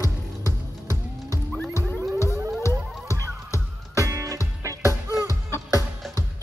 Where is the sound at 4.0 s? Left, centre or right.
Right.